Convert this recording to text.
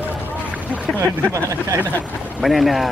Banana.